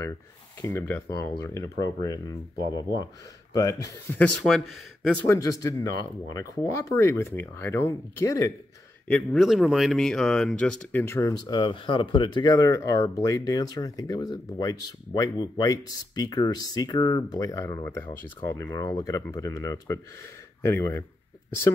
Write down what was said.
My Kingdom Death models are inappropriate and blah, blah, blah. But this one just did not want to cooperate with me. I don't get it. It really reminded me on, just in terms of how to put it together, our Bladedancer. I think that was it. The white speaker seeker blade. I don't know what the hell she's called anymore. I'll look it up and put it in the notes. But anyway, similar.